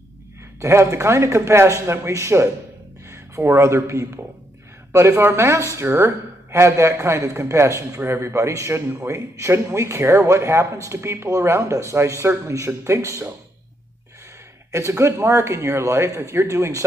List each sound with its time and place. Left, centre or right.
0.6 s a man's voice: right
14.7 s a man's voice: right